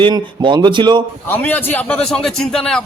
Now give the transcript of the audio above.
দিন বন্ধ ছিল। আমি আছি আপনাদের সঙ্গে, চিন্তা নাই।